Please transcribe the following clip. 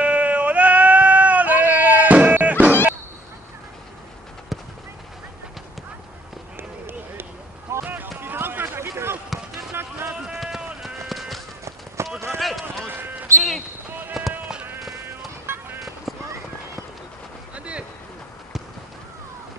Ole, ole!